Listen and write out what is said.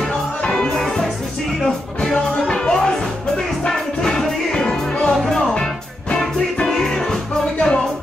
Like a sex machine. Boys, I think it's time to take it to the end. Oh, come on. Can we take it to the end? Oh, we go on.